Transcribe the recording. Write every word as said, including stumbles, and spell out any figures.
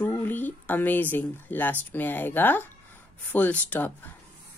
Truly amazing. Last में आएगा full stop.